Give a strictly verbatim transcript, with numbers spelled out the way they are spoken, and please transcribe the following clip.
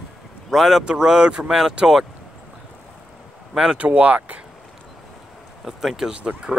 Right up the road from Manitowoc. Manitowoc, I think is the correct.